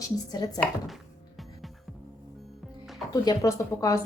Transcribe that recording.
Точність рецепту. Тут я просто показую.